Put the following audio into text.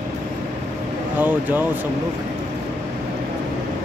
आओ जाओ सब लोग।